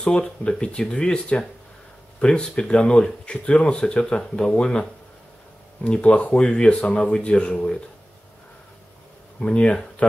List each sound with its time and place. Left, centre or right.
0.0 s speech: centre
9.4 s speech: centre